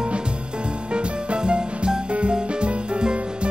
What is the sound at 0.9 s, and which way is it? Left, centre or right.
Music, right.